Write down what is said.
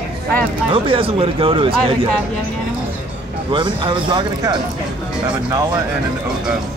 I hope he hasn't let it go to his head yet. I have a cat. Do you have any animals? Do I have any? I have a dog and a cat. I have a Nala and an.